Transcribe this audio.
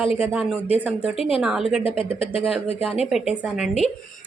కదా అన్న ఉద్దేశంతో నేను ఆలుగడ్డ పెద్ద పెద్దగానే పెట్టేశానండి.